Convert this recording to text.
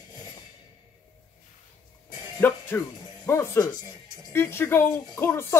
Neptune versus Ichigo Kurosaki.